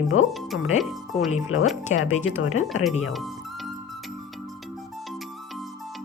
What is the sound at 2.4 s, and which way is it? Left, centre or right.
Speech, left.